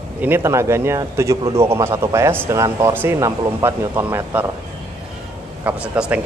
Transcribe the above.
Ini tenaganya 72,1 PS dengan torsi 64 Nm. Kapasitas tangki